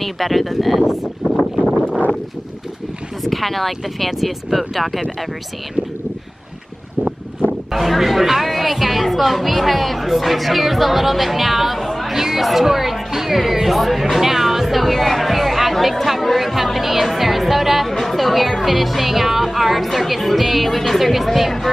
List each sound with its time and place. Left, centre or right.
0.0 s speech: centre
0.8 s speech: centre
3.3 s speech: centre
7.4 s a sound: left
7.7 s speech: centre
11.8 s chatter: centre
12.1 s chatter: centre
12.4 s speech: centre
17.1 s music: centre
17.9 s speech: centre